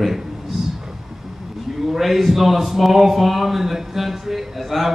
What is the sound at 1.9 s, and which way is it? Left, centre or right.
A man's voice, centre.